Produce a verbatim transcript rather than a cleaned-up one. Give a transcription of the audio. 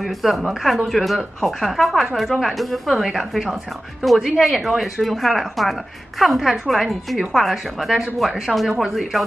怎么看都觉得好看。它画出来的妆感就是氛围感非常强。就我今天眼妆也是用它来画的，看不太出来你具体画了什么，但是不管是上镜或者自己照。